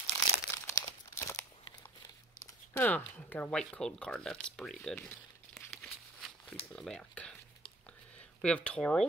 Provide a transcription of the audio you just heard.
Oh, got a white code card. That's pretty good. Three from the back. We have Toro.